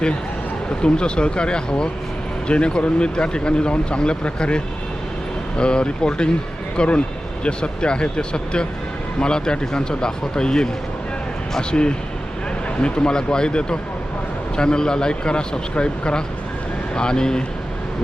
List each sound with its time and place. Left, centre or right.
0.8 s speech: left
11.7 s speech: left